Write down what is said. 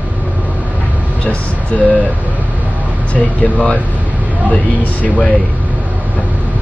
Just taking life the easy way.